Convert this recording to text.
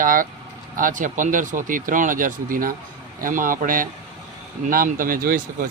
આ છે 1500થી 3000 સુધીના. એમાં આપણે નામ તમે જોઈ શકો.